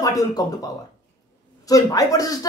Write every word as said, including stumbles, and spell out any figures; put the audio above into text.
Party will come to power. So in bi-party system,